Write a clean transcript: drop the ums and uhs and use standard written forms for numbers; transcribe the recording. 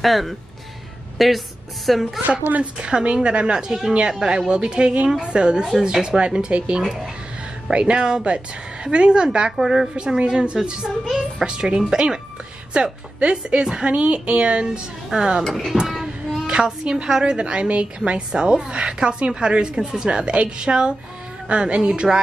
There's some supplements coming that I'm not taking yet, but I will be taking. So this is just what I've been taking right now, but everything's on back order for some reason, so it's just frustrating. But anyway, so this is honey and calcium powder that I make myself. Calcium powder is consistent of eggshell, and you dry.